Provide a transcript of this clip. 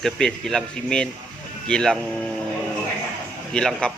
Kepis, kilang simen, kilang.